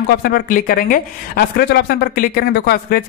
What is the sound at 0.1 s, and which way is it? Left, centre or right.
Speech, left.